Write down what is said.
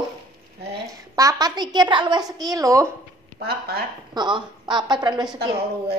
Eh, Papat iki prak luwih sekilo. Papat. Heeh, papat prak luwih sekilo. Telu.